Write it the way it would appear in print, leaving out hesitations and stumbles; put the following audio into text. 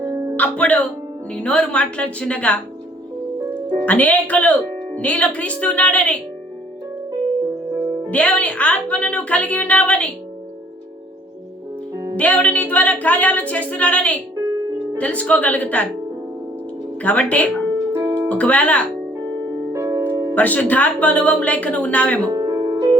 అప్పుడు నీ నోరు మాట్లాడుచుండగా అనేకులు నీలో క్రీస్తు ఉన్నాడని, దేవుని ఆత్మను నువ్వు కలిగి ఉన్నావని, దేవుడు నీ ద్వారా కార్యాలు చేస్తున్నాడని తెలుసుకోగలుగుతారు. కాబట్టి ఒకవేళ పరిశుద్ధాత్మ అనుభవం లేక నువ్వు ఉన్నావేమో.